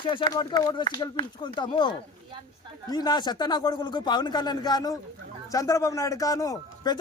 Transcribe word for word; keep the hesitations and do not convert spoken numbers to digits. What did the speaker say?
చేసేటి వాటికే ఓటు వేసి గెలిపించుకుంటాము. ఈ నా చెత్త నా కొడుకులకు పవన్ కళ్యాణ్ గాను, చంద్రబాబు నాయుడు గాను.